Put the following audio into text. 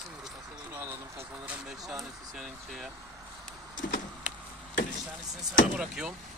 Kasaları alalım. Kasaların 5 tanesi senin şeye. 5 tanesini sana bırakıyorum.